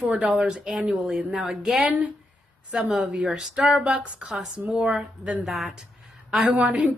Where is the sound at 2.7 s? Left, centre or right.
Centre.